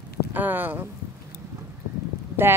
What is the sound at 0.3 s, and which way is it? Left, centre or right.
Speech, right.